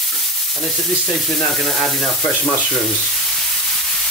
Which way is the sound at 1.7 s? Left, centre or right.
Centre.